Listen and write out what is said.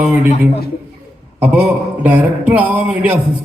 വേണ്ടിയിട്ട്. അപ്പോ ഡയറക്ടർ ആവാൻ വേണ്ടി അസിസ്റ്റന്റ്.